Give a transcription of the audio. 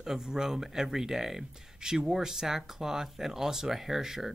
Of Rome every day. She wore sackcloth and also a hair shirt.